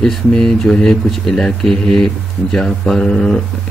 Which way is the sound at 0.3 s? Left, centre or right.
Centre.